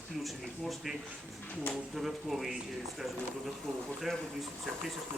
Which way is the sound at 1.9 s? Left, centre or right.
Centre.